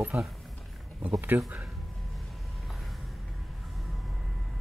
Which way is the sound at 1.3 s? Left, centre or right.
Right.